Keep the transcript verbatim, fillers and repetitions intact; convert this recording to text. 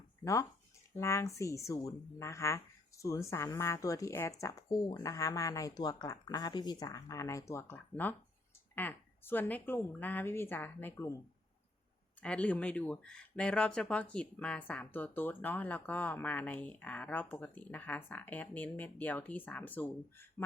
เนาะล่าง สี่สิบ นะคะ ศูนย์ สาม มาตัวที่แอดจับคู่นะคะ มาในตัวกลับนะคะพี่พี่จ๋ามาในตัวกลับเนาะ อ่ะส่วนในกลุ่มนะคะพี่พี่จ๋าในกลุ่ม แอดลืมไม่ดู ในรอบเฉพาะกิจมา สาม ตัวโต๊ดเนาะแล้วก็มาในอารอบปกตินะคะสาแอดเน้นเม็ดเดียวที่ สามสิบ